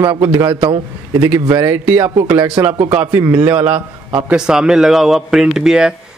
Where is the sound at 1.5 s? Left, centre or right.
Right.